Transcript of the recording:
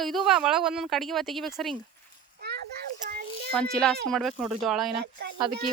ಇದು ಬಾ ಒಳಗೆ ಒಂದೊಂದು ಕಡ್ಗೆ ತೆಗಿಬೇಕು ಸರ್. ಹಿಂಗೆ ಒಂದು ಚೀಲ ಹಸ್ರು ಮಾಡ್ಬೇಕು ನೋಡ್ರಿ ಜೋಳ ಏನ ಅದಕ್ಕೆ.